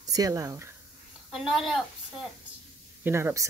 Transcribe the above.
Say it loud. I'm not upset. You're not upset.